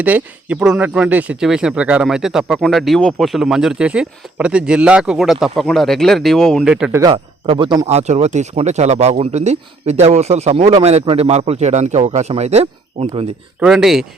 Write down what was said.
అయితే ఇప్పుడు ఉన్నటువంటి సిచ్యువేషన్ ప్రకారం అయితే తప్పకుండా DO పోస్టులు మంజూరు చేసి ప్రతి జిల్లాకు కూడా తప్పకుండా రెగ్యులర్ DO ఉండేటట్టుగా ప్రభుత్వం ఆ చొరవ తీసుకుంటే చాలా బాగుంటుంది. విద్యా వ్యవస్థలు సమూలమైనటువంటి మార్పులు చేయడానికి అవకాశం అయితే ఉంటుంది. చూడండి.